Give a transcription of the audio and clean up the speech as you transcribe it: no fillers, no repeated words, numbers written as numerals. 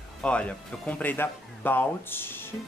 Olha, eu comprei da Baut.